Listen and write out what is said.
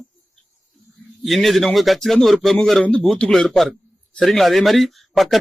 இன்னைக்கு உங்க கட்சியில இருந்து ஒரு பிரமுகர் வந்து பூத்துக்குள்ள இருப்பாரு, சரிங்களா? அதே மாதிரி பக்கத்து.